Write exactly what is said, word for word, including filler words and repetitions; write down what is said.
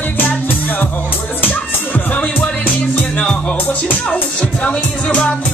You got to go. Tell me what it is you know. What you know? Tell me, is it rock?